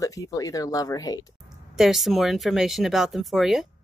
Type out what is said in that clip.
That people either love or hate. There's some more information about them for you.